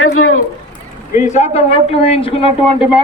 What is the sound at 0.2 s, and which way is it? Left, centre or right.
Speech, left.